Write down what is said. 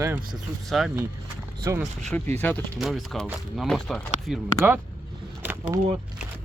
Все тут самі. Все, у нас прийшли 50 нові скаути на мостах фірми GAT. Вот.